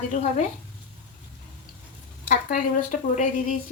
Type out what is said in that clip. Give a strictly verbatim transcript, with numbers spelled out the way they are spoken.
দিলেও হবে। আধখানা লেবু রসটা পুরোটাই দিয়ে দিয়েছি।